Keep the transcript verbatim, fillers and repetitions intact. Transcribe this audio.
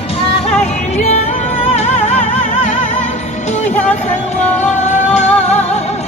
爱人，不要恨我。